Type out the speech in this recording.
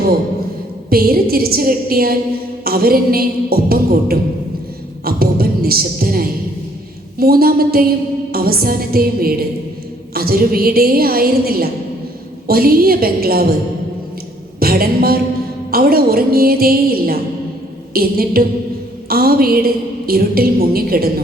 പേര് തിരിച്ചു കിട്ടിയാൽ അവരെന്നെ ഒപ്പം കൂട്ടും. അപ്പൂപ്പൻ നിശബ്ദനായി. മൂന്നാമത്തെയും അവസാനത്തെയും വീട്. അതൊരു വീടേ ആയിരുന്നില്ല, വലിയ ബംഗ്ലാവ്. ഭടന്മാർ അവിടെ ഉറങ്ങിയതേയില്ല. എന്നിട്ടും ആ വീട് ഇരുട്ടിൽ മുങ്ങിക്കിടന്നു.